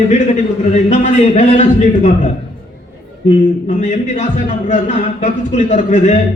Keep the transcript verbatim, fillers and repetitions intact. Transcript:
வீடு கட்டி கொடுக்குறது, இந்த மாதிரி வேலையெல்லாம் செஞ்சுட்டு இருக்காங்க. ம், நம்ம எம்டி ராசா என்ன பண்றாருன்னா, கக்குஸ் குழி திறக்கிறது.